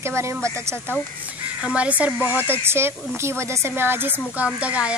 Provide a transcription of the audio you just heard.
के बारे में बताना चाहता हूँ। हमारे सर बहुत अच्छे, उनकी वजह से मैं आज इस मुकाम तक आया।